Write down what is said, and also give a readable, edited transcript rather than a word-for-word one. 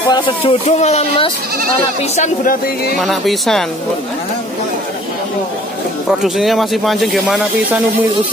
Malah sejodoh malah, Mas. Manak pisan berarti iki. Manak pisan. Produksinya masih panjang, gimana pisan.